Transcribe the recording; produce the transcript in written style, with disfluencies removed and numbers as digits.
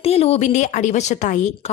ലോബിന്റെ അടിവശത്തായി.